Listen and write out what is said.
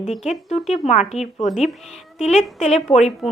এদিকে দুটি মাটির প্রদীপ তিলের তেলে পরিপূর্ণ।